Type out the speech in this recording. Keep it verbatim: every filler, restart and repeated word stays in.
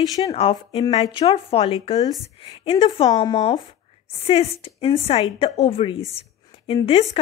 Of immature follicles in the form of cyst inside the ovaries. In this